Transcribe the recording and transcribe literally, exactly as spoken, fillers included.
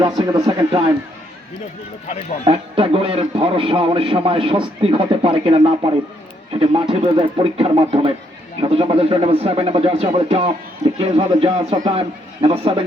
Crossing in the second time. একটা গোলের ভরসা অনেক সময় স্বস্তি হতে পারে কিনা না পারে, সেটা মাঠে বোঝা যায় পরীক্ষার মাধ্যমে। সাথে number seven, number jersey over the top, the case of the jersey of time number seven.